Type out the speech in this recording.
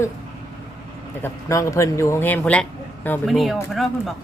แล้วก็นอนกับเพิ่นอยู่โรงแรมพุ่นแหละนอนเป็นหมู่ มื้อนี้ออกไปนอกเพิ่นบอก